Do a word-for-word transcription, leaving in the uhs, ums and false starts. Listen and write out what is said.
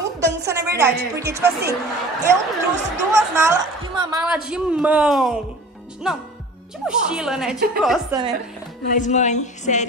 Mudança, na verdade, porque, tipo assim, eu trouxe duas malas e uma mala de mão. Não, de mochila, né? De costa, né? Mas, mãe, sério.